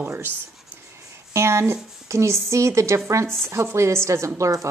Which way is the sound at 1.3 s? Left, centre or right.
Right.